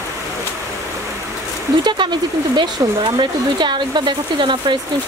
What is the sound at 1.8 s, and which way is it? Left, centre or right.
Speech, right.